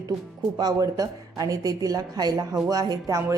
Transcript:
तूप खूप आवडतं आणि ते तिला खायला हवं आहे, त्यामुळे.